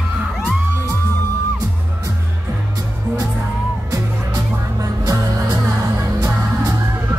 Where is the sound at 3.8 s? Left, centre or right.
Right.